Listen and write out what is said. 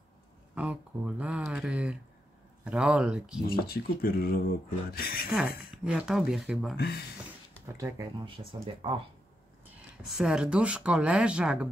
Okulary. Rolki. Może ci kupię różowe okulary. Tak, ja tobie chyba. Poczekaj, muszę sobie. O! Serduszko leżak.